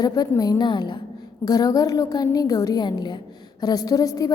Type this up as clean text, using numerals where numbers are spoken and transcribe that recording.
भाद्रपद महिना आला. घरोघर लोकांनी गौरी आणल्या. रस्तोरस्ती.